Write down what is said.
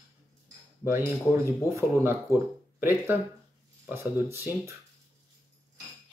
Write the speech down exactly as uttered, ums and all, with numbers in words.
Bainha em couro de búfalo na cor preta, passador de cinto.